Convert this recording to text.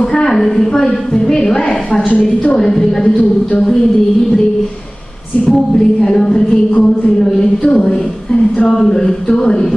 Vocale, che poi per me lo è, faccio l'editore prima di tutto, quindi i libri si pubblicano perché incontrino i lettori, trovino lettori.